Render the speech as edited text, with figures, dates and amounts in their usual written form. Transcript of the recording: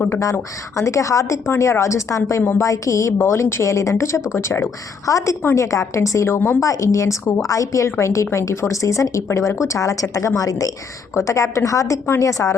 అనుకుంటున్నాను. అందుకే హార్దిక్ పాండ్యా రాజస్థాన్పై ముంబైకి బౌలింగ్ చేయలేదంటూ చెప్పుకొచ్చాడు. హార్దిక్ పాండ్యా కెప్టెన్సీలో ముంబై ఇండియన్స్కు IPL 2024 season ఇప్పటి వరకు చాలా చెత్తగా మారింది. కొత్త కెప్టెన్ హార్దిక్ పాండ్యా.